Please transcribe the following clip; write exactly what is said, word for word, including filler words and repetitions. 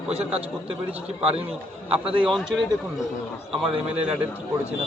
পয়সার কাজ করতে পেরেছি কি পারিনি, আপনাদের এই অঞ্চলেই দেখুন না, আমার এমএলএ ল্যাডের কী করেছেন।